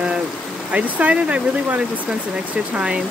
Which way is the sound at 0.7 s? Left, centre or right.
Right.